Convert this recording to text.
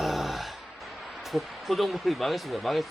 토종벌이 망했습니다. 망했어.